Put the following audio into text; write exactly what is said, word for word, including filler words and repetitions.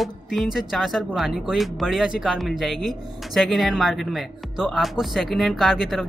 तीन से चार साल पुरानी कोई एक बढ़िया सी कार मिल जाएगी second hand market में, तो आपको second hand car की तरफ।